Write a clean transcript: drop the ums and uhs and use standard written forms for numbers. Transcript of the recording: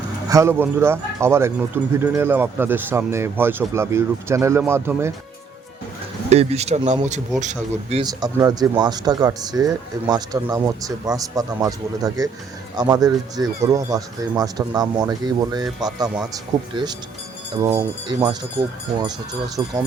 Hello বন্ধুরা, আবার এক নতুন ভিডিও নিয়ে এলাম আপনাদের সামনে voice of love YouTube চ্যানেলের মাধ্যমে। এই বীজটার নাম হচ্ছে ভোটসাগর বীজ। আপনার যে মাছটা কাটছে এই মাছটার নাম হচ্ছে বাঁশপাতা মাছ বলে থাকে। আমাদের যে ঘরোয়া ভাষাতে এই মাছটার নাম অনেকেই বলে পাতা মাছ। খুব টেস্ট এবং এই মাছটা খুব সচরাচর কম।